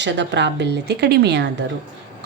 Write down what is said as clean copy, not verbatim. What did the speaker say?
ಪ್ರಾಬಲ್ಯತೆ ಕಡಿಮೆಯಾದರು.